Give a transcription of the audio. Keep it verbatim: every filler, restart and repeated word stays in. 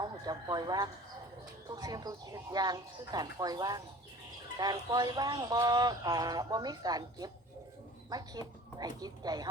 รู้จักปล่อยวาง ทุกสิ่งทุกอย่างคือการปล่อยวาง การปล่อยวางบ่อ่าบ่มีการเก็บ มาคิดให้จิตใจเฮา